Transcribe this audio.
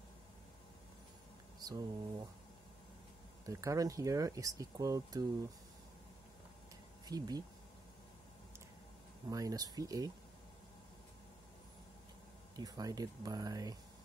So the current here is equal to VB minus VA divided by